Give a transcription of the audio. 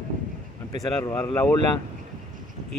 Va a empezar a rodar la bola.